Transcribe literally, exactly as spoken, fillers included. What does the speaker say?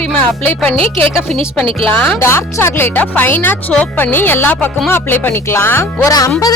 Apply பண்ணி கேக்க finish பண்ணிக்கலாம். டார்க் சாக்லேட்டை ஃபைனா சோப் பண்ணி எல்லா பக்கமும் அப்ளை பண்ணிக்கலாம். ஒரு ஐம்பது.